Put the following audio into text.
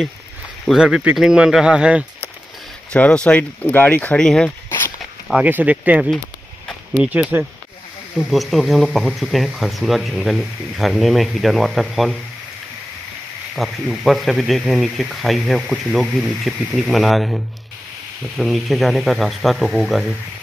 उधर भी पिकनिक मन रहा है, चारों साइड गाड़ी खड़ी है। आगे से देखते हैं अभी नीचे से। तो दोस्तों अभी हम लोग पहुंच चुके हैं खरसुरा जंगल झरने में, हिडन वाटरफॉल। काफ़ी ऊपर से अभी देख रहे हैं, नीचे खाई है, कुछ लोग भी नीचे पिकनिक मना रहे हैं। मतलब नीचे जाने का रास्ता तो होगा ही।